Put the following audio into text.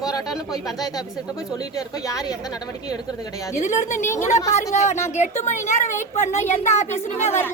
போராட்டம்னு போய் பஞ்சாயத்து ஆபீஸ்கிட்ட போய் சொல்லிட்டே இருக்கோம். யாரும் எந்த நடவடிக்கையும் எடுக்கிறது கிடையாது. இதுல இருந்து நீங்களே பாருங்க, நாங்க 8 மணி நேரம் வெயிட் பண்ணோம், எந்த ஆபீஸ்லயுமே வரல.